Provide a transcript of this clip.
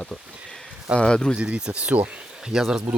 Друзі, дивіться, все. Я зараз буду.